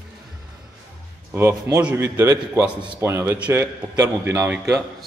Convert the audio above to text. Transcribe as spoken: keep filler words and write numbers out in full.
В може би девети клас, не си спомням вече, по термодинамика.